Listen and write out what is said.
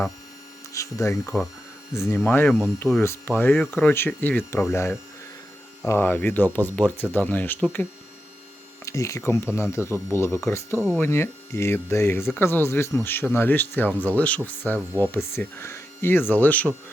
Швиденько знімаю, монтую, спаюю, коротше, і відправляю. А відео по зборці даної штуки, які компоненти тут були використовувані і де їх заказував, звісно, що на Алішці я вам залишу все в описі. І залишу.